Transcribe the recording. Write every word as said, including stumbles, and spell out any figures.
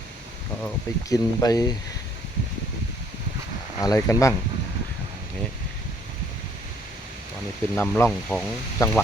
เอ่อไปกินไป อะไรกันบ้าง นี้ ตอนนี้เป็นนำร่องของจังหวัด